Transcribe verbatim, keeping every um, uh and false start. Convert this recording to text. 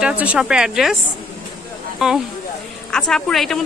এটা হচ্ছে শপের অ্যাড্রেস। ও আচ্ছা আপুরা, এটার মধ্যে।